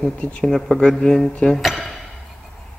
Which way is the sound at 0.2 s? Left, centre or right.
Left.